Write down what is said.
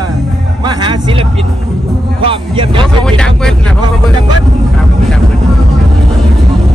มาหาศิลปินพร้อมเยี่ยม ผมก็รู้จักเบิดนะ ผมก็เบิ่ง ครับ รู้จักเบิด